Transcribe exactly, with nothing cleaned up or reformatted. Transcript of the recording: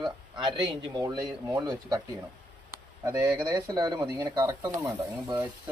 അര ഇഞ്ച് മുകളിൽ മുകളിൽ വെച്ച് കട്ട് ചെയ്യണം. അത് ഏകദേശം ലെവൽ മതി, ഇങ്ങനെ കറക്റ്റൊന്നും വേണ്ട. ഇങ്ങനെ.